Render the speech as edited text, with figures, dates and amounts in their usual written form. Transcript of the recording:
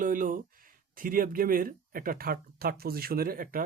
হইলো 3F গেমের একটা থার্ড পজিশনের একটা।